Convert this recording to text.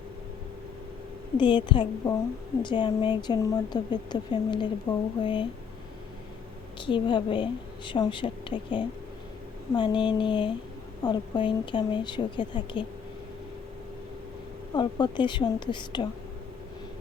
দিয়ে থাকবো যে আমি একজন মধ্যবিত্ত ফ্যামিলির বউ হয়ে কিভাবে সংসারটাকে মানিয়ে নিয়ে অল্প ইনকামে সুখে থাকি, অল্পতে সন্তুষ্ট।